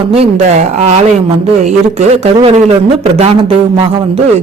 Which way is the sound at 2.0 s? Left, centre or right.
Right.